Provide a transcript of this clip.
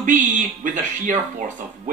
Be with the sheer force of will.